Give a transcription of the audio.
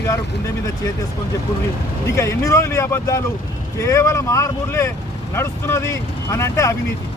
గారు గుండె మీద చేతేసుకొని చెప్పుర్రి. ఇక ఎన్ని రోజులు ఈ అబద్ధాలు? కేవలం ఆర్మూర్లే నడుస్తున్నది అని అంటే అవినీతి.